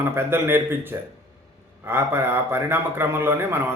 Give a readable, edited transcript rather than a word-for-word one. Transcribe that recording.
మన పెద్దలు నేర్పించారు. ఆ పరిణామ క్రమంలోనే మనం.